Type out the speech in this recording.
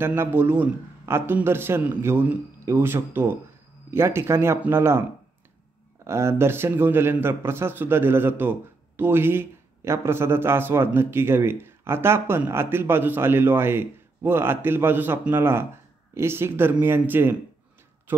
त्यांना बोलवून आतून दर्शन घेऊन येऊ शकतो. या ठिकाणी आपणाला दर्शन घेऊन झाल्यानंतर प्रसादसुद्धा दिला जातो, तोही या प्रसादाचा आस्वाद नक्की घ्यावे. आता आपण आतील बाजूस आलेलो आहे व आतील बाजूस आपणाला हे शीख धर्मियांचे.